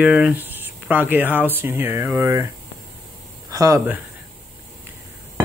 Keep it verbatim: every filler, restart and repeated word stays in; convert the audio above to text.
Sprocket housing here or hub.